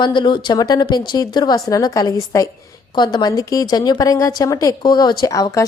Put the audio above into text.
మందులు చెమటను పెంచి దుర్వాసనను కలిగిస్తాయి. కొంతమందికి జన్యుపరంగా చెమట ఎక్కువగా వచ్చే అవకాశం.